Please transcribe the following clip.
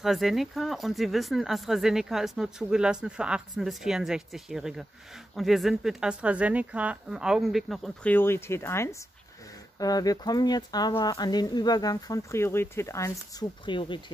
AstraZeneca und Sie wissen, AstraZeneca ist nur zugelassen für 18- bis 64-Jährige. Und wir sind mit AstraZeneca im Augenblick noch in Priorität 1. Wir kommen jetzt aber an den Übergang von Priorität 1 zu Priorität